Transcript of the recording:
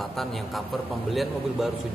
Selatan yang cover pembelian mobil baru.